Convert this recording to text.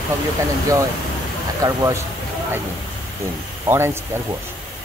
Hope you can enjoy a car wash like me in Orange Car Wash.